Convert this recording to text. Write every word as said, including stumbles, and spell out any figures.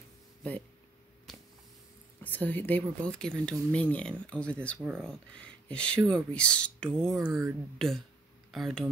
But so they were both given dominion over this world. Yeshua restored our dominion.